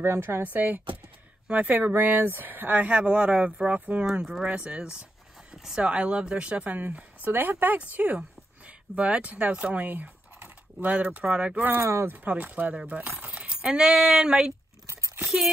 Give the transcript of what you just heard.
I'm trying to say. My favorite brands. I have a lot of Ralph Lauren dresses. So I love their stuff, and so they have bags too. But that was the only leather product. Well, it's probably pleather, but. And then my